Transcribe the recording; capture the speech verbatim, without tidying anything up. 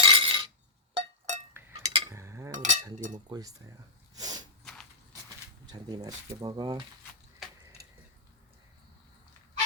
자, 우리 잔디 먹고 있어요. 잔디 맛있게 먹어.